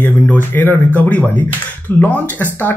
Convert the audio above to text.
है Windows error recovery वाली, तो लॉन्च स्टार्ट।